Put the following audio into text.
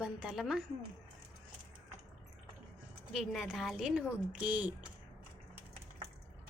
ಬಂತಲ್ಲಮ್ಮ ಗಿಣ್ಣದ ಹಾಲಿನ ಹುಗ್ಗಿ.